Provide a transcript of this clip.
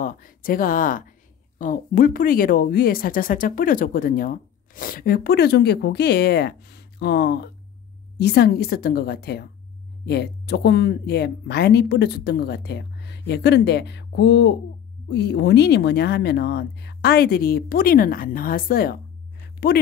제가 물뿌리개로 위에 살짝살짝 뿌려줬거든요. 예, 뿌려준 게 그게 이상이 있었던 것 같아요. 예, 조금 많이 뿌려줬던 것 같아요. 예, 그런데 이 원인이 뭐냐 하면은 아이들이 뿌리는 안 나왔어요.